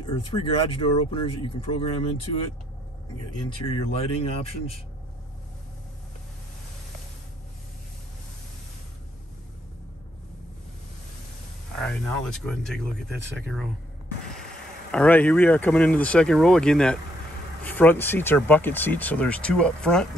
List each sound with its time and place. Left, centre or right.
0.0 s speech: centre
3.4 s speech: centre
11.8 s speech: centre
14.9 s speech: centre